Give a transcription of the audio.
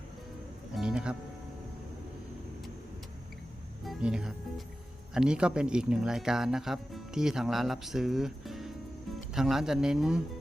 อันนี้นะครับ นี่นะครับ อันนี้ก็เป็นอีกหนึ่งรายการนะครับ ที่ทางร้านรับซื้อ ทางร้านจะเน้น